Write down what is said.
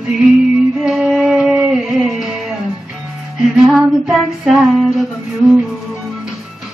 Leave it. And on the backside of a mule.